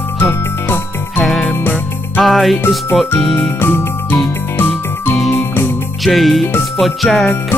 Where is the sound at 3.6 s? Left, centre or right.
Left.